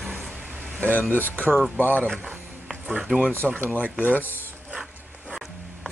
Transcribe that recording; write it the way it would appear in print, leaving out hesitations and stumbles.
And this curved bottom for doing something like this.